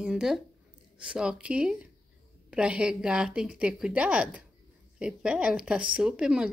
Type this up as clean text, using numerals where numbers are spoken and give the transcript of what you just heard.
Linda, só que para regar tem que ter cuidado. Ela tá super molhada.